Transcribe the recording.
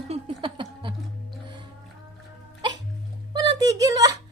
Eh, walang tigil ah.